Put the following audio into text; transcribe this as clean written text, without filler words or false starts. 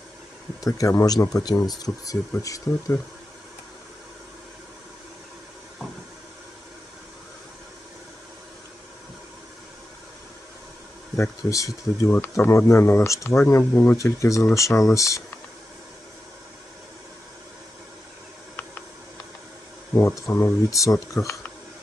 Таке можна потім інструкції почитати. Як той світлодіод? Там одне налаштування було, тільки залишалось. От воно в відсотках.